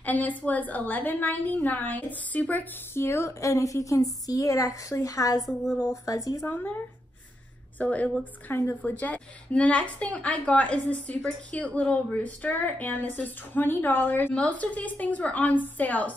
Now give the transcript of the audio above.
And this was $11.99. It's super cute, and if you can see, it actually has little fuzzies on there. So it looks kind of legit. And the next thing I got is this super cute little rooster, and this is $20. Most of these things were on sale.